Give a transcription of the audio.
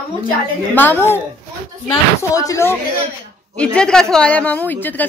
मामू मामू सोच लो, इज्जत का सवाल है मामू, इज्जत का।